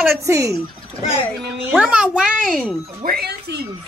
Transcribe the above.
Quality. Where my Wayne? Where is he?